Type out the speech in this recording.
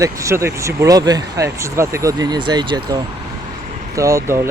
Lekki środek przeciwbólowy, a jak przez 2 tygodnie nie zejdzie, to do